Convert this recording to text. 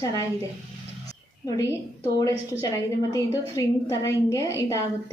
ಚೆನ್ನಾಗಿದೆ ನೋಡಿ, ತೋಳೆಷ್ಟು ಚೆನ್ನಾಗಿದೆ. ಮತ್ತು ಇದು ಫ್ರಿಂಗ್ ಥರ ಹಿಂಗೆ ಇದಾಗುತ್ತೆ.